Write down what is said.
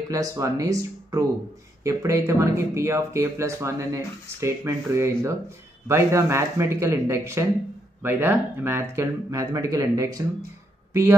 Plus 1 is true. ఎప్పుడైతే మనకి P of k plus 1 అనే statement true అయిందో, by the mathematical induction, P.